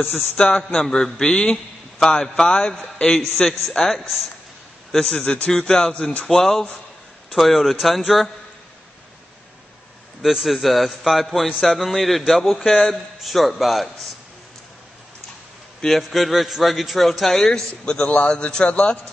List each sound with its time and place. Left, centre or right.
0.1 s a man's voice: left
0.6 s a man's voice: centre
4.9 s a man's voice: centre
10.2 s a man's voice: centre
15.8 s a man's voice: centre
18.0 s a man's voice: left